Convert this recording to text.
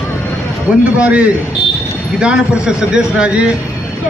ಒಂದು ಬಾರಿ ವಿಧಾನ ಪರಿಷತ್ ಸದಸ್ಯರಾಗಿ.